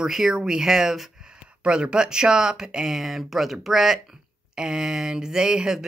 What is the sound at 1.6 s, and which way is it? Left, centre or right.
Speech, centre.